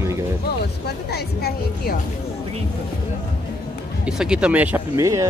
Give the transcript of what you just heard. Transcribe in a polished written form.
Aí, galera. Moço, quanto tá esse carrinho aqui, ó? 30. Isso aqui também é chapa meia?